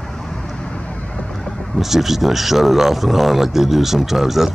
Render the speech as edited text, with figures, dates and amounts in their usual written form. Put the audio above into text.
Let me see if he's going to shut it off and on like they do sometimes. That's